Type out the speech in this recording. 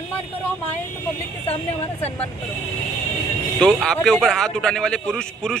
सम्मान करो, हम आए तो पब्लिक के सामने हमारा सम्मान करो। तो आपके ऊपर हाथ उठाने वाले पुरुष।